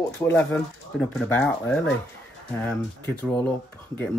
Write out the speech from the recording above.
10:45. Been up and about early. Kids are all up, getting